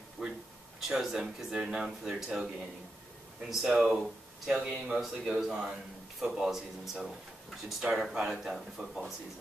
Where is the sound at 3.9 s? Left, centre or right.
Centre.